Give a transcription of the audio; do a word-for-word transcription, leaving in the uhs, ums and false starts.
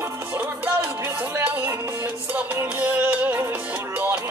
រដូវភ្លៀងធ្លាក់នៅស្រុកយើងក៏លន់។